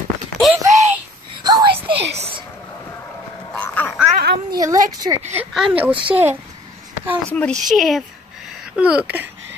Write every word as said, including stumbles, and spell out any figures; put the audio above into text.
Evie! Who is this? I, I, I'm the electric. I'm your chef. I'm somebody's chef. Look.